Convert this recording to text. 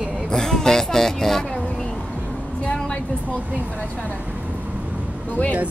If you don't like something, you're not gonna really. See, I don't like this whole thing, but I try to go in.